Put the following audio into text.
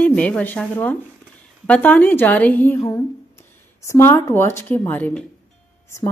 मैं वर्षा अग्रवाल बताने जा रही हूँ स्मार्ट वॉच के बारे में।